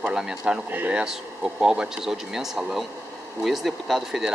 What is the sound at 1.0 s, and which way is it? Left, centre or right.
Speech, centre.